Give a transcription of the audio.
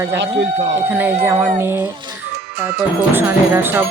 যাবে। এখানে এই যে আমার মেয়ে, তারপর কৌশান, এরা সব।